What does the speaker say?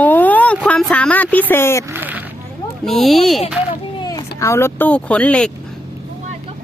ความสามารถพิเศษ นี่ เอารถตู้ขนเหล็ก